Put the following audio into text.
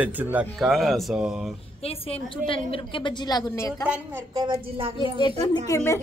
తెచ్చింది అక్క. సో ఏ సేమ్ చూడటానికి మిరపకాయ బజ్జీ లాగా ఉన్నాయి అక్క. మిరపకాయ బజ్జీ లాగా. ఎటుంది కెమెరా?